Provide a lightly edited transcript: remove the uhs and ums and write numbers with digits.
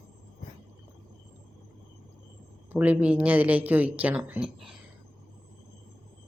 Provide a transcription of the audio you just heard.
പുളി പിഴിഞ്ഞ് അതിലേക്ക് ഒഴിക്കണം. ഇനി.